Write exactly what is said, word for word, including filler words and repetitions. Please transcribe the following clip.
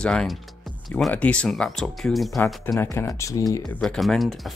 Design. You want a decent laptop cooling pad, then I can actually recommend a